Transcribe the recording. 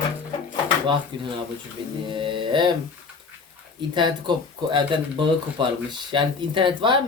Vah Gülhan ablacığım benim. İnterneti evden bağı koparmış. Yani internet var mı?